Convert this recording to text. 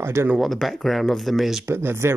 I don't know what the background of them is, but they're very